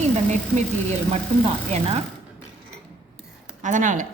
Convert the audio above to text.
இந்த net material மட்டும்தான். ஏன்னா அதனால்.